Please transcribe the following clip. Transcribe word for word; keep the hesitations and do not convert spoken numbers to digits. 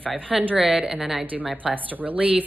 five hundred, and then I do my plaster relief.